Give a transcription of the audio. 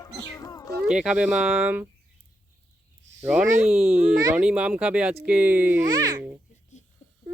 কে খাবে মাম? রনি, রনি মাম খাবে আজকে।